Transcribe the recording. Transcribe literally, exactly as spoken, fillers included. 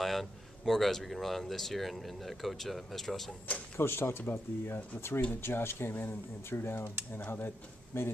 On. More guys we can rely on this year, and, and that coach uh, has trust in. Coach talked about the uh, the three that Josh came in and, and threw down and how that made it.